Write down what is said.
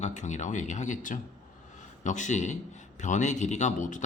삼각형이라고 얘기하겠죠. 역시 변의 길이가 모두 다.